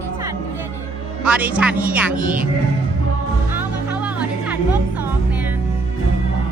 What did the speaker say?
ดิชั่นอยู่เด้นี่ ออดิชั่นอีหยังอีก เอาก็เขาว่าออดิชั่นวงสองแหม่